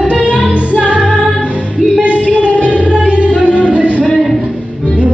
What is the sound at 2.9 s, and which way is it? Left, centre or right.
Music, right.